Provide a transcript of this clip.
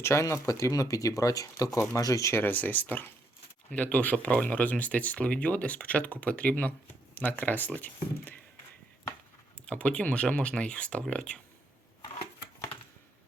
Звичайно, потрібно підібрати токообмежуючий резистор. Для того, щоб правильно розмістити світлові діоди, спочатку потрібно накреслити, а потім вже можна їх вставляти.